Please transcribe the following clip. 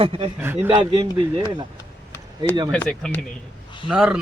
ઈંડા કિંમતી છે ને એ જ અમે. वैसे कमी नहीं है। નર.